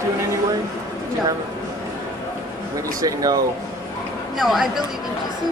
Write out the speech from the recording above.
You in any way? No. When you say no? No, I believe in Jesus.